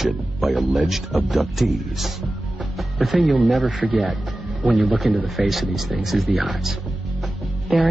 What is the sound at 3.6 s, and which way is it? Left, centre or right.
Speech, right.